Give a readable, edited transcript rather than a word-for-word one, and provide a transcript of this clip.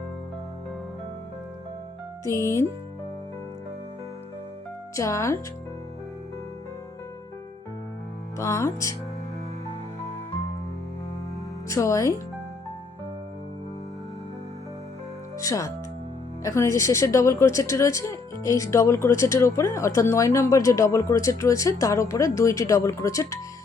3, 4, 5, 6, 7। এখন এই যে শেষের ডবল ক্রোচেটটি রয়েছে, এই ডবল ক্রোচেটের ওপরে অর্থাৎ 9 নম্বর যে ডবল ক্রোচেট রয়েছে তার উপরে 2টি ডবল ক্রোচেট।